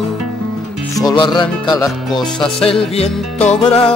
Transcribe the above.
Solo arranca las cosas el viento bravo.